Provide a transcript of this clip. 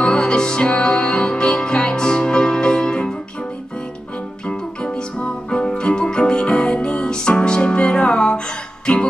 The shucking kite. People can be big and people can be small and people can be any single shape at all. People.